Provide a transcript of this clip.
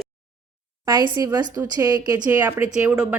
Spicy વસ્તુ છે કે જે આપણે ચેવડો.